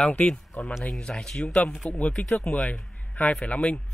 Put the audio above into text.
Thông tin. Còn màn hình giải trí trung tâm cũng với kích thước 12,5 inch.